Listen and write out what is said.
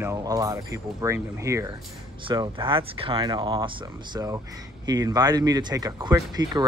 A lot of people bring them here. So that's kind of awesome. So he invited me to take a quick peek around.